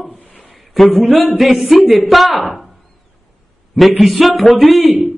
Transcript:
que vous ne décidez pas, mais qui se produit.